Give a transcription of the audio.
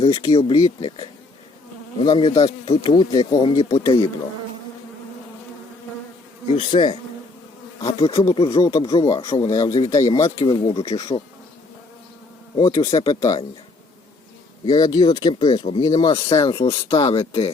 Гірський облітник, вона мені дасть трутня, якого мені потрібно. І все. А при чому тут жовта бджола? Що вона, я від неї матки виводжу чи що? От і все питання. Я дію за таким принципом. Мені нема сенсу ставити.